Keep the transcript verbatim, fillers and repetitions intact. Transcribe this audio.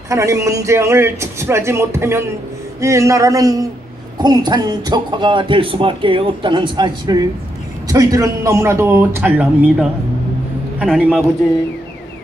하나님, 문재앙을 축출하지 못하면 이 나라는 공산적화가 될 수밖에 없다는 사실을 저희들은 너무나도 잘 압니다. 하나님 아버지.